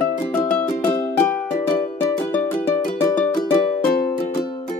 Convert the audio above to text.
(no speech)